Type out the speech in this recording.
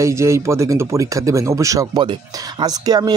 এই পদে কিন্তু পরীক্ষা দেবেন অফিস সহায়ক পদে। আজকে আমি